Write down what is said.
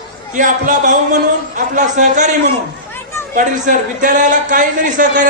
की आपला भाऊ म्हणून, आपला सहकारी म्हणून पाटील सर विद्यालयाला काही जरी सहकार्य.